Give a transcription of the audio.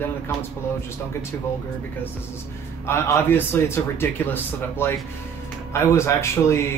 Down in the comments below, just don't get too vulgar because this is obviously it's a ridiculous setup. Like, I was actually